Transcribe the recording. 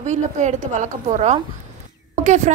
வீட்டில் போய் எடுத்து வளர்க்க போகிறோம். ஓகே.